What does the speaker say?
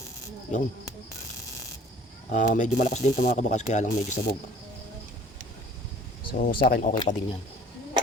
Yun. Medyo malakas din ito mga kabakas, kaya lang medyo sabog. So sa akin okay pa din yan.